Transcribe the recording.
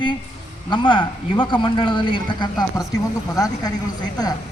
ನಮ್ಮ ಯುವಕ ಮಂಡಳದಲ್ಲಿ ಇರ್ತಕ್ಕಂಥ ಪ್ರತಿಯೊಂದು ಪದಾಧಿಕಾರಿಗಳು ಸಹಿತ.